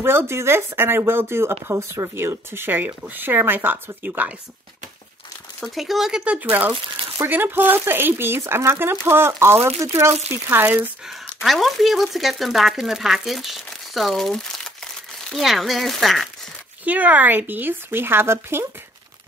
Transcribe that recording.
Will do this, and I will do a post review to share my thoughts with you guys. So take a look at the drills. We're going to pull out the ABs. I'm not going to pull out all of the drills because I won't be able to get them back in the package. So yeah, there's that. Here are our ABs. We have a pink.